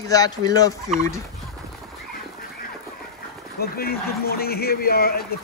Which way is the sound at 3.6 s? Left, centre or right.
Left.